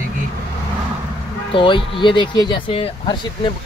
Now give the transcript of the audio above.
तो ये देखिए, जैसे हर्षित ने।